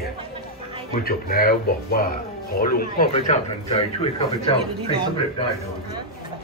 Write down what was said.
เมื่อจบแล้วบอกว่าขอหลวงพ่อพระเจ้าทันใจช่วยข้าพเจ้าให้สำเร็จได้โดยด่วน